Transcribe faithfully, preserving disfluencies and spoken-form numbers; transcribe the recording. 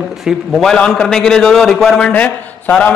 Mobile on करने के लिए जो जो रिक्वायरमेंट है सारा।